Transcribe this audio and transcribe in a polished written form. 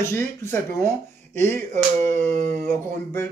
Tout simplement. Et encore une belle.